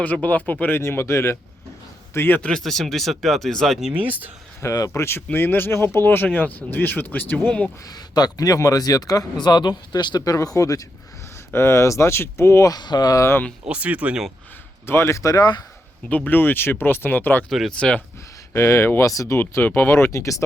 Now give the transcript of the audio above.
Вже була в попередній моделі. ТЕ 375 задній міст, причіпний нижнього положення, дві швидкості ВОМу. Так, пневморозетка ззаду теж тепер виходить. Значить, по освітленню два ліхтаря, дублюючи просто на тракторі, це у вас ідуть поворотники.